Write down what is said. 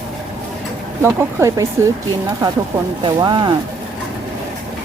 เราก็เคยไปซื้อกินนะคะทุกคนแต่ว่า